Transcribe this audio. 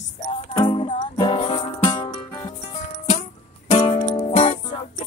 Down, I went under. So.